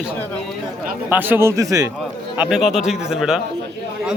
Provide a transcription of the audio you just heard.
500 বলতেছে। আপনি কত ঠিক দিচ্ছেন বেটা?